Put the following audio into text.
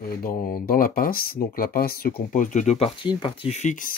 dans la pince. Donc la pince se compose de deux parties, une partie fixe.